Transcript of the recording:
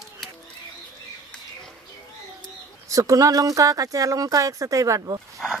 শুকনো লঙ্কা কাঁচা লঙ্কা একসাথেই বাটবো।